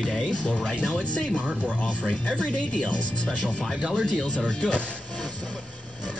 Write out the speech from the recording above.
Day? Well, right now at Save Mart, we're offering everyday deals, special $5 deals that are good.